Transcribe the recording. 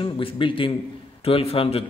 With built-in 1200